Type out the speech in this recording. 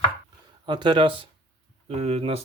A teraz.